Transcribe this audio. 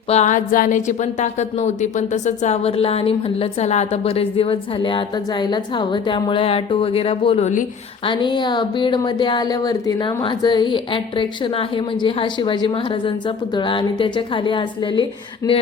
पण आज जाण्याची पण ताकद नव्हती, पण तसंच आवरलं आणि म्हणलं चला आता बरेच दिवस झाले, आता जायलाच हवं. त्यामुळे ॲटो वगैरे बोलवली. आणि बीडमध्ये आल्यावरती ना माझं ही ॲट्रॅक्शन आहे म्हणजे हा शिवाजी महाराजांचा पुतळा आणि त्याच्या खाली असलेली.